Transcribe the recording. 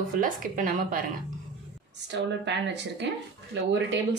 ஃபுல்லாக ஸ்கிப் பண்ணாமல் பாருங்கள். ஸ்டவ்வில் பேன் வச்சுருக்கேன். இதில் ஒரு டேபிள்